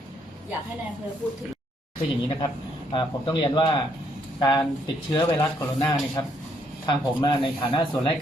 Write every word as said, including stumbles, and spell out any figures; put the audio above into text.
อยากให้นายอำเภอพูดถึง คืออย่างนี้นะครับผมต้องเรียนว่าการติดเชื้อไวรัสโคโรนาเนี่ยครับ ทางผมในฐานะส่วนราช